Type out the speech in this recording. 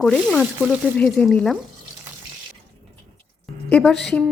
করে মাছগুলোকে ভেজে নিলাম। এবার শিম।